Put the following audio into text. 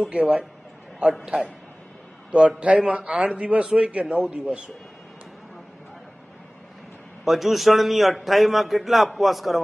કહેવાય? અઠ્ઠાઈ. તો અઠ્ઠાઈમાં 8 દિવસ હોય કે 9 દિવસ હોય? પજુસણની અઠ્ઠાઈમાં કેટલા ઉપવાસ કરવા?